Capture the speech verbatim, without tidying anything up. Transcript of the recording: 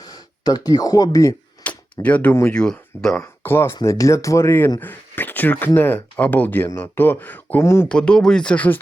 Такі хобі, я думаю, да, класне для тварин, підчеркне, обалденно. То кому подобається щось.